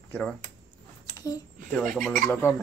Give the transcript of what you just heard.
Quiero ver. ¿Qué? Quiero ver cómo lo come.